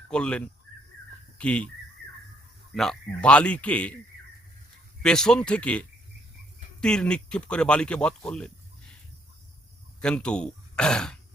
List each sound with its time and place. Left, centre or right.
0.1 s speech: centre
2.0 s music: right
2.7 s speech: centre
5.0 s speech: centre
6.8 s speech: centre
10.0 s speech: centre